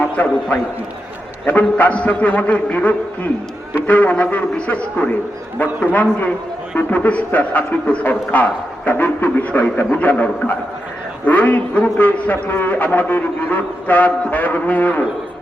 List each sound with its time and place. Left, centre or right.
0.2 s a man's voice: left
1.5 s a man's voice: left